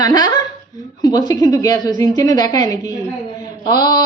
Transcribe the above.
না বলছে কিন্তু গ্যাস সিনচেনে দেখায় নাকি? ও।